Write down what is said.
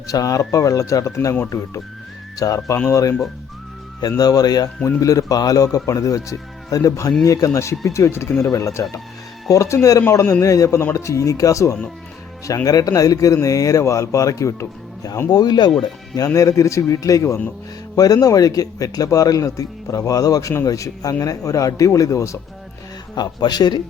ചാർപ്പ വെള്ളച്ചാട്ടത്തിന്റെ അങ്ങോട്ട് വിട്ടു. ചാർപ്പ എന്ന് പറയുമ്പോൾ എന്താ പറയുക, മുൻപിലൊരു പാലമൊക്കെ പണിത് വെച്ച് അതിന്റെ ഭംഗിയൊക്കെ നശിപ്പിച്ച് വെച്ചിരിക്കുന്നൊരു വെള്ളച്ചാട്ടം. കുറച്ച് നേരം അവിടെ നിന്ന് കഴിഞ്ഞപ്പോൾ നമ്മുടെ ചീനിക്കാസ് വന്നു. ശങ്കരേട്ടൻ അതിൽ കയറി നേരെ വാൽപ്പാറയ്ക്ക് വിട്ടു. ഞാൻ പോയില്ല കൂടെ, ഞാൻ നേരെ തിരിച്ച് വീട്ടിലേക്ക് വന്നു. വരുന്ന വഴിക്ക് വെറ്റിലപ്പാറയിൽ നിർത്തി പ്രഭാത ഭക്ഷണം കഴിച്ചു. അങ്ങനെ ഒരു അടിപൊളി ദിവസം. അപ്പം ശരി.